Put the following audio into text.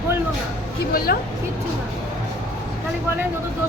বললো না। কি বললো? কিচ্ছু না, খালি বলেন ও তো দোষ।